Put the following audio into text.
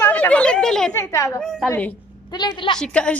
Delete, delete. خلي. Delete، لا.